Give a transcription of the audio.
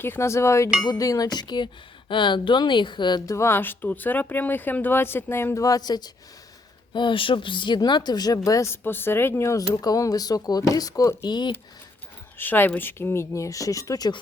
Їх називають будиночки. До них два штуцера прямих М20 на М20, щоб з'єднати вже безпосередньо з рукавом високого тиску і шайбочки мідні, 6 штучок.